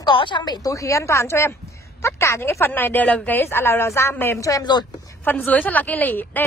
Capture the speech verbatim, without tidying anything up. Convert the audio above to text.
Có trang bị túi khí an toàn cho em. Tất cả những cái phần này đều là ghế là, là da mềm cho em rồi. Phần dưới sẽ là cái lỉ. Đây.